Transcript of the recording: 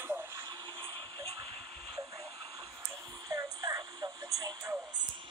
Stand back from the train doors.